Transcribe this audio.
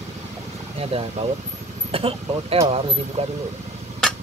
Ini ada baut, baut L harus dibuka dulu.